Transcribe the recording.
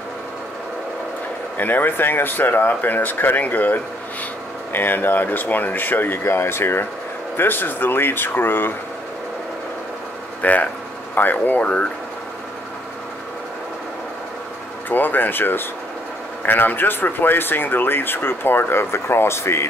And everything is set up and it's cutting good. And I just wanted to show you guys here. This is the lead screw that I ordered, 12 inches, and I'm just replacing the lead screw part of the crossfeed.